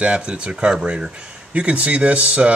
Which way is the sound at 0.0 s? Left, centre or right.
Right.